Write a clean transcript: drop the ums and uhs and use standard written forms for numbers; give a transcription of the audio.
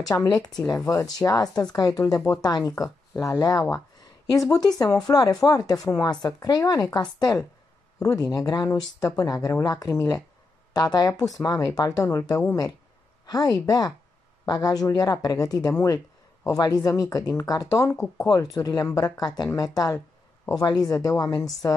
Făceam lecțiile, văd și astăzi caietul de botanică, la Leaua. Izbutisem o floare foarte frumoasă, creioane castel. Rudi Negreanu își stăpânea greu lacrimile. Tata i-a pus mamei paltonul pe umeri. Hai, bea! Bagajul era pregătit de mult. O valiză mică din carton cu colțurile îmbrăcate în metal. O valiză de oameni săraci.